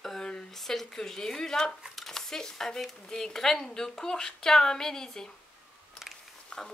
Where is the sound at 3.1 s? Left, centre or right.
Centre.